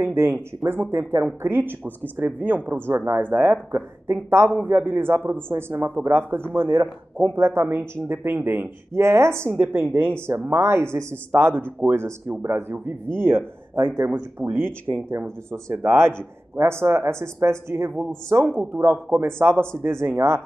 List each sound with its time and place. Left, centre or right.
0.0 s speech: right